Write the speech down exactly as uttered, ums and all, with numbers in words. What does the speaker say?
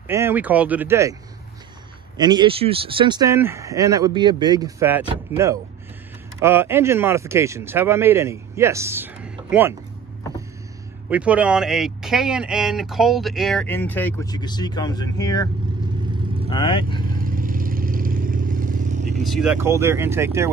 And we called it a day. Any issues since then? And that would be a big fat no. Uh, engine modifications. Have I made any? Yes. One. We put on a K and N cold air intake, which you can see comes in here. All right. You can see that cold air intake there.